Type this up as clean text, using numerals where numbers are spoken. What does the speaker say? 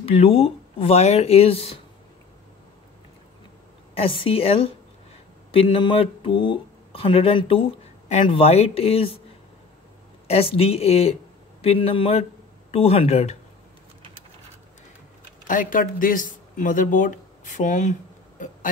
Blue wire is SCL, pin number 202, and white is SDA, pin number 200. I cut this motherboard from